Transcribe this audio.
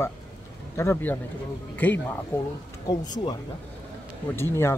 တန်းထွက်ပြီးတော့ကျွန်တော်တို့ gate မှာအကုန်လုံးကုန်စုရတယ်ဗျာ။ဟိုဒီနေရာ။